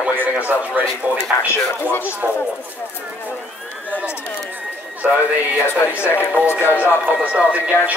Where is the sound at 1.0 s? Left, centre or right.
Right.